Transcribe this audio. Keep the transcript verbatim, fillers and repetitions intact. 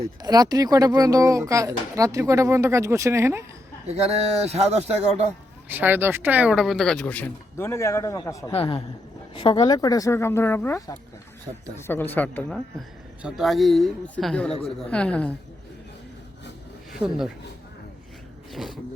রাত্রি কয়টা পর্যন্ত কা- রাত্রি কয়টা পর্যন্ত কাজ করছেন এখানে? এখানে সাড়ে দশটা এগারোটা। সাড়ে দশটা এগারোটা পর্যন্ত কাজ করছেন। দৈনিক এগারোটা কাজ। হ্যাঁ হ্যাঁ হ্যাঁ। সকালে কয়টার সময় কাম ধরেন আপনারা? সাতটা। সকাল সাতটা না? সাতটা আগেই চিন্তা ভাবনা করে দেওয়া। হ্যাঁ হ্যাঁ, সুন্দর।